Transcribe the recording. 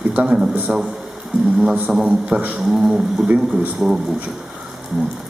І там я написав на самому першому будинкові слово "Буча". От.